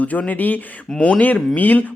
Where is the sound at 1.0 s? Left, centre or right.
Left.